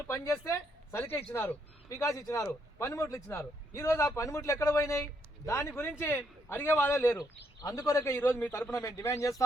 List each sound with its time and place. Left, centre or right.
0.1 s a man's voice: left
1.9 s a man's voice: left
7.2 s a man's voice: left
8.7 s speech: left